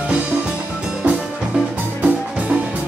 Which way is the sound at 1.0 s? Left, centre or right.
Right.